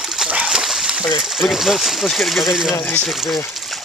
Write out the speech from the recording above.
Okay. Look at let's get a good video on this. Take a video.